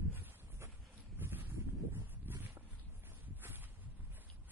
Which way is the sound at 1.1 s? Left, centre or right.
Right.